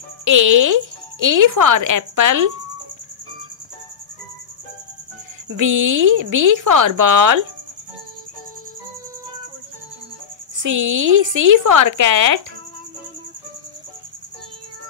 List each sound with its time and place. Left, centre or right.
0.2 s speech: right
5.6 s speech: right
10.6 s speech: right